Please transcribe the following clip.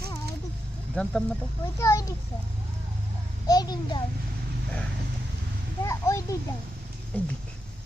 জানতাম না তো। ওইটা ওই দিকে, এই দিক দাও, ওই দিক দাও। এই দিক।